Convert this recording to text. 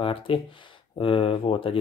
Party. Volt egy.